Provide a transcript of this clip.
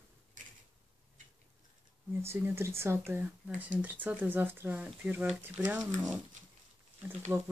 Нет, сегодня 30-е. Да, сегодня 30-е, завтра 1 октября, но этот влог.